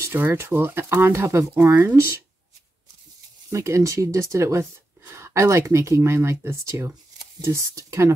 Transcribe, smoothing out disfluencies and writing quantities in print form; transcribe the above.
Store tulle on top of orange. Like, and she just did it with, I like making mine like this too. Just kind of